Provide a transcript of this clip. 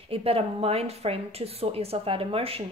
a better mind frame to sort yourself out emotionally.